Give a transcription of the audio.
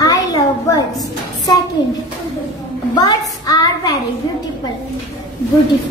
I love birds. Second, birds are very beautiful.